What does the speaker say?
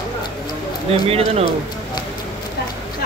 2 minute তো।